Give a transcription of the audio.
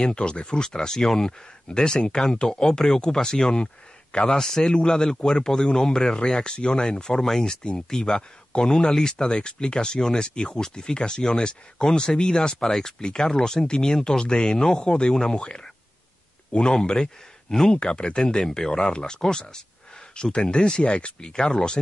De frustración, desencanto o preocupación, cada célula del cuerpo de un hombre reacciona en forma instintiva con una lista de explicaciones y justificaciones concebidas para explicar los sentimientos de enojo de una mujer. Un hombre nunca pretende empeorar las cosas. Su tendencia a explicar los